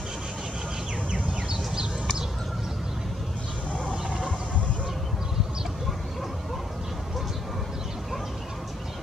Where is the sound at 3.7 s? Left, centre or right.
Left.